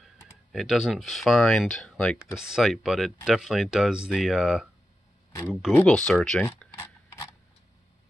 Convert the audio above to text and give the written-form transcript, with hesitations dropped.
It doesn't find like the site, but it definitely does the Google searching.